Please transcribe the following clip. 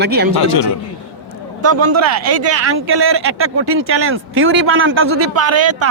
নাকি আমি হ্যাঁ, চলুন। তো বন্ধুরা, এই যে আঙ্কেলের একটা কঠিন চ্যালেঞ্জ, থিওরি বানানটা যদি পারে।